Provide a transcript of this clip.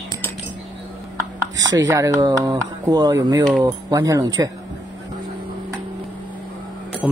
试一下这个锅有没有完全冷却。我们。